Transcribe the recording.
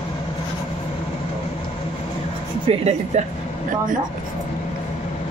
వేడైందా? బాగుందా?